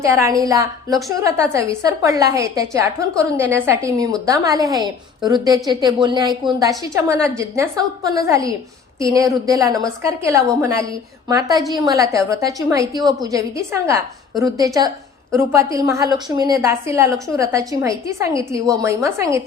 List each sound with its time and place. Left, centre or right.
0.0 s a woman's voice: centre